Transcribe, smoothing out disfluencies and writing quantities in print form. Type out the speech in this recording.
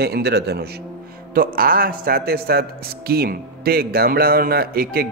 ઇન્દ્રધનુષ. તો આ સાતે સાત સ્કીમ તે ગામડાઓના એક એક.